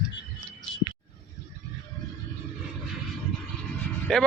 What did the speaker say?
ए.